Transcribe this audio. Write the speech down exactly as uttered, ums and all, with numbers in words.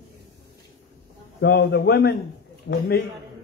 So the women will meet.